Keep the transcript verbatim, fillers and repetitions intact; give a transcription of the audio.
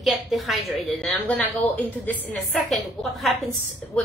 Get dehydrated. And I'm gonna go into this in a second, what happens with